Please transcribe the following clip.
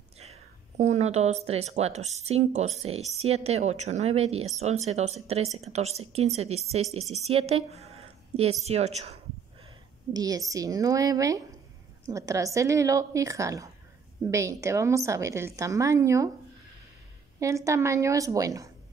1, 2, 3, 4, 5, 6, 7, 8, 9, 10, 11, 12, 13, 14, 15, 16, 17, 18, 19, atrás del hilo y jalo. 20. Vamos a ver el tamaño. El tamaño es bueno.